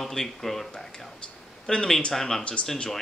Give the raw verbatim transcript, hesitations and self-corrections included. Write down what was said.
Probably grow it back out. But in the meantime, I'm just enjoying.